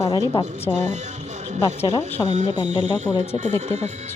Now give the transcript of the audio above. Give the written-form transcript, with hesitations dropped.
বাবারই বাচ্চারা সবাই মিলে প্যান্ডেলটা করেছে। তো দেখতে পাচ্ছ।